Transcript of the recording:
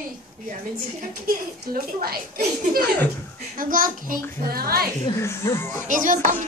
Yeah, lovely. I've got a cake. Right. Is there a